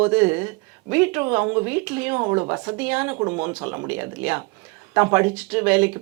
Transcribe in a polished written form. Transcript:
போது அவங்க வீட்லேயும் அவ்வளோ வசதியான குடும்பம்னு சொல்ல முடியாது இல்லையா? தான் படிச்சுட்டு வேலைக்கு.